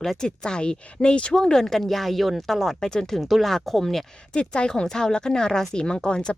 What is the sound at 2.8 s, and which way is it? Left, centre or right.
Speech, centre.